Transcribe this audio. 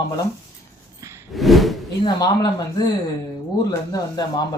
மாம்பழம். இந்த மாம்பழம் வந்து ஊர்லேருந்து வந்த மாம்பழம்.